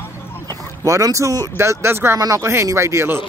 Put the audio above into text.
Well, them two, that's Grandma and Uncle Haney right there, look.